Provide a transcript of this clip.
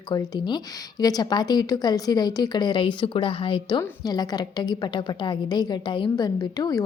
ಇಟ್ಕೊಳ್ತೀನಿ. ಈಗ ಚಪಾತಿ ಹಿಟ್ಟು ಕಲಸಿದಾಯಿತು, ಈ ಕಡೆ ರೈಸು ಕೂಡ ಆಯಿತು, ಎಲ್ಲ ಕರೆಕ್ಟಾಗಿ ಪಟ ಪಟ ಆಗಿದೆ. ಈಗ ಟೈಮ್ ಬಂದುಬಿಟ್ಟು.